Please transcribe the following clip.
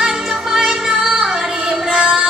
จะไปนารีมรา